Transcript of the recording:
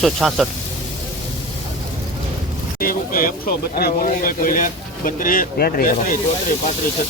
166. રૂપિયા 132 બોલવું ભાઈ કોઈને? 32. 33. 33, 34, 35.